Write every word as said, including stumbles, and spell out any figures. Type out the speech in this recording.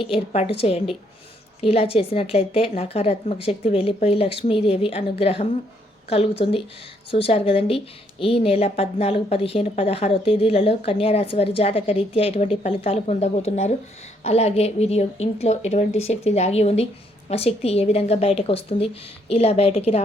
ఏర్పాటు చేయండి. ఇలా చేసినట్లయితే నకారాత్మక శక్తి వెళ్ళిపోయి లక్ష్మీదేవి అనుగ్రహం కలుగుతుంది. చూశారు కదండి, ఈ నెల పద్నాలుగు, పదిహేను, పదహారు తేదీలలో కన్యారాశి వారి జాతక రీత్యా ఎటువంటి ఫలితాలు పొందబోతున్నారు, అలాగే వీరి ఇంట్లో ఎటువంటి శక్తి దాగి ఉంది, ఆ శక్తి ఏ విధంగా బయటకు వస్తుంది, ఇలా బయటకి రా.